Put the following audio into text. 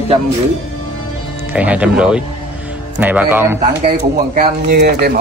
150. Cây 250. Này bà con tặng cây phụng hoàng cam như cây mẫu.